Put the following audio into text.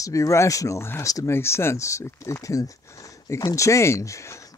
To be rational, it has to make sense. It can change.